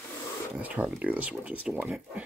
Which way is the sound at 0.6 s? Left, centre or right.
Centre.